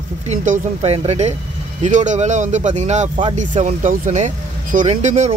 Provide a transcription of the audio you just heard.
15,500. இதோட விலை வந்து பார்த்தீங்கன்னா 47,000. ஸோ ரெண்டுமே.